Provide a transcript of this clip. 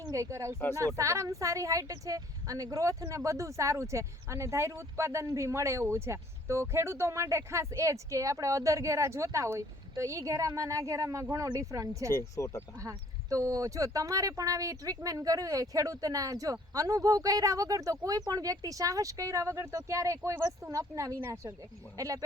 કરાવશું. ના, 100%. સારામાં સારી હાઈટ છે અને ગ્રોથ ને બધું સારું છે અને ધાર્યું ઉત્પાદન બી મળે એવું છે. તો ખેડૂતો માટે ખાસ એ જ કે આપણે અધર ઘેરા જોતા હોય તો એ ઘેરામાં ને આ ઘેરામાં ઘણો ડિફરન્ટ છે. છે, 100%. હા, તો જો તમારે પણ આવી ટ્રીટમેન્ટ કરવી હોય ખેડૂતના, જો અનુભવ કર્યા વગર તો કોઈ પણ વ્યક્તિ સાહસ કર્યા વગર તો ક્યારેય કોઈ વસ્તુને અપનાવી ના શકે. એટલે.